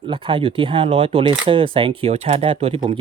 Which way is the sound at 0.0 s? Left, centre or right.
Centre.